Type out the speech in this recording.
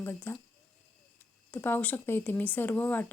जा. तर पाहू शकता इथे मी सर्व वाटण.